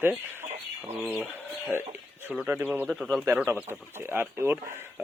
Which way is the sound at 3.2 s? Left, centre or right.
Right.